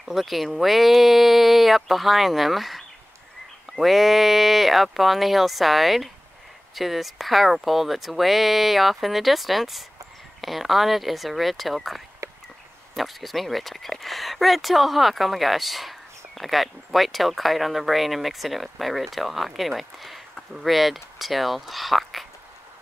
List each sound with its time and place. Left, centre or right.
0.0 s speech: centre
12.2 s a sound: right
12.9 s speech: centre